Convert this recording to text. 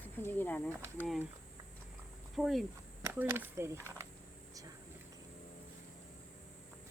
분위기 나는, 예. 포인스테리. 자, 이렇게.